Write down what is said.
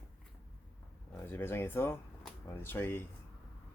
이제 매장에서 이제 저희.